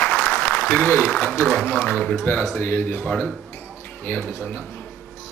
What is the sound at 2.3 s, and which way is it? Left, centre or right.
Speech, left.